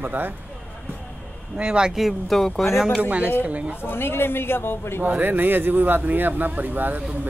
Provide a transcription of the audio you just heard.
बताएं। नहीं बाकी तो कोई नहीं, हम लोग मैनेज कर लेंगे। सोने के लिए मिल गया बहुत बड़ी बात। अरे नहीं, ऐसी कोई बात नहीं है, अपना परिवार है, तुम।